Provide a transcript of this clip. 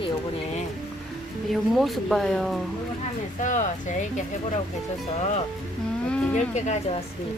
요번에 옆모습 봐요. 요걸 하면서 저에게 해보라고 해줘서 이렇게 10개 가져왔습니다.